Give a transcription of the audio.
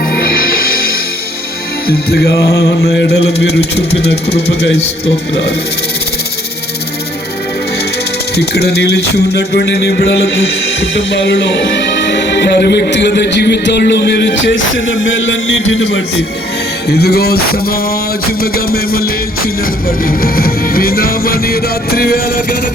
ఇంతగా నా ఎడల మీరు చూపిన కృపకై స్తోత్రాలు. ఇక్కడ నిలిచి ఉన్నటువంటి నీ బిడ్డలకు, కుటుంబాలలో, వారి వ్యక్తిగత జీవితాల్లో మీరు చేసిన మేలన్నిటిని బట్టి, ఇదిగో సమాజముగా మేము లేచి నిలబడి మీ నామాన్ని రాత్రి వేళ.